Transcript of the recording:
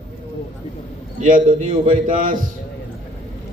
या दोन्ही उभयतास.